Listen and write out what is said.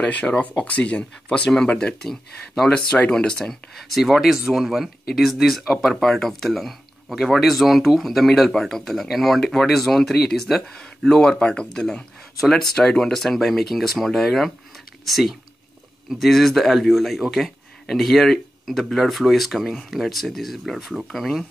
Pressure of oxygen. First remember that thing. Now let's try to understand. See, what is zone 1? It is this upper part of the lung. Okay, what is zone 2? The middle part of the lung. And what is zone 3? It is the lower part of the lung. So let's try to understand by making a small diagram. See, this is the alveoli, okay, and here the blood flow is coming. Let's say this is blood flow coming.